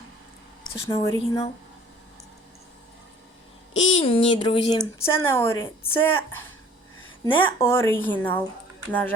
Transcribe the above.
Це ж не оригінал. І ні, друзі, це не оригінал. На жаль.